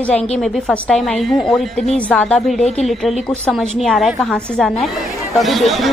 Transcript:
जाएंगे। मैं भी first time I हूँ और इतनी ज़्यादा भीड़ है कि लिटरली कुछ समझ नहीं आ रहा है कहाँ से जाना है। तो अभी देख रही हूँ।